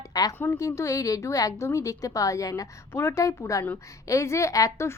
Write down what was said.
এখন কিন্তু এই রেডিও একদমই দেখতে পাওয়া যায় না, পুরোটাই পুরানো। এই যে এত।